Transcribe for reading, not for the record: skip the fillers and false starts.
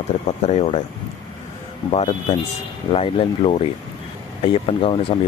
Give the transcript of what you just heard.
രാത്രി 10:30-ഓടെ Bharat Benz Leyland lorry അയ്യപ്പൻകാവിന് സമീപം.